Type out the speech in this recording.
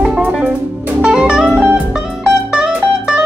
(no speech)